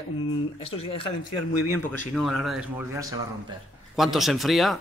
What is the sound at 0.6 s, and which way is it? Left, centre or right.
Speech, centre.